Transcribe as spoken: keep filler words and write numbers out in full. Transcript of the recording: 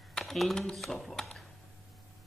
And so forth.